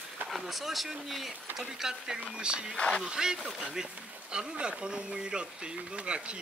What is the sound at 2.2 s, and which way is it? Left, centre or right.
Speech, right.